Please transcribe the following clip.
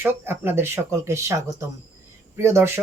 আপনাদের সকলকে স্বাগতম। প্রিয় দর্শক।